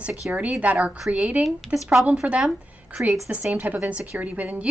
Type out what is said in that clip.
Insecurity that are creating this problem for them creates the same type of insecurity within you.